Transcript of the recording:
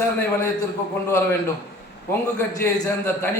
விசாரணை வலயத்திற்கு கொண்டு வர வேண்டும். கொங்கு கட்சியை சேர்ந்த தனி.